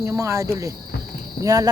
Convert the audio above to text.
Yung mga idol eh.